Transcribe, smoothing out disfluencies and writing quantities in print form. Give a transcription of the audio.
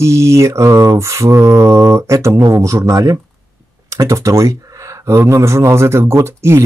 И в этом новом журнале, это второй номер журнала за этот год, или